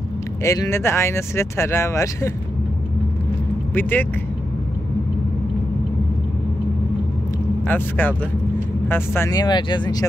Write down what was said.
Elinde de aynasıyla tarağı var. Bıdık. Az kaldı. Hastaneye vereceğiz inşallah.